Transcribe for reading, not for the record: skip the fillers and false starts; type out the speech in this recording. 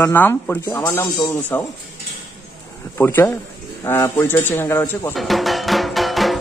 নাম পরিচয়? আমার নাম তরুণ সাউ। পরিচয়? পরিচয় হচ্ছে এখানকার হচ্ছে কথা।